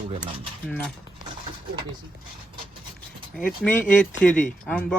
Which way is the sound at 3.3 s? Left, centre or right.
Centre.